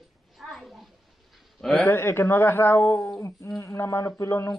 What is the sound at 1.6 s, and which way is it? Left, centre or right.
Speech, centre.